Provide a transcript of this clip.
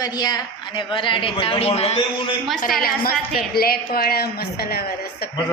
કર્યા અને વરાળે તાવડીમાં કરેલા મસ્ત બ્લેક વાળા મસાલા વાળા.